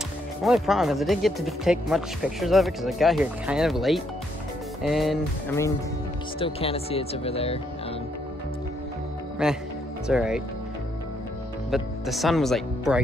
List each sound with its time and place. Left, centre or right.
0.4 s speech: centre
6.4 s speech: centre
9.4 s speech: centre
11.7 s speech: centre